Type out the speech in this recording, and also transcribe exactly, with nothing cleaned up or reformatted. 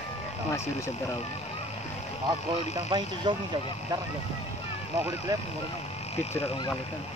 Masih urusan terlalu. Aku di kampanye itu jogging jago, jarang jogging. Mau aku di telepon baru main. Fit sudah kamu balik kan.